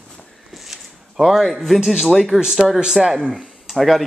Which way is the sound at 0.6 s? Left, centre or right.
Centre.